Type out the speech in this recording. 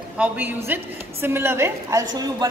How we use it. Similar way, I'll show you one.